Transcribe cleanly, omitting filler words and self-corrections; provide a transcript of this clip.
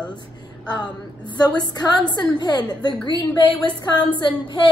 The Wisconsin pin, the Green Bay, Wisconsin pin.